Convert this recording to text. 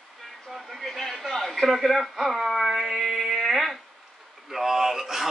Can I get a hi? No.